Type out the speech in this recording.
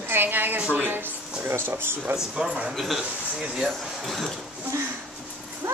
All right, now I gotta do yours. I gotta stop sweating. It's permanent. Yep.